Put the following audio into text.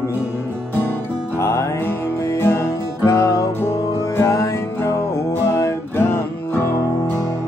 Me. I'm a young cowboy, I know I've done wrong.